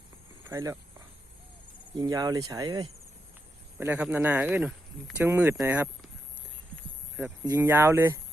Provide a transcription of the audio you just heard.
ไปแล้ว ยิงยาวเลยฉายเอ้ย ไปแล้วครับนานาเอ้ยหนูเชิงมืดหน่อยครับ ครับยิงยาวเลย